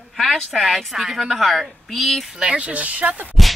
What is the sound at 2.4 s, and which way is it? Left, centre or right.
Speech, right.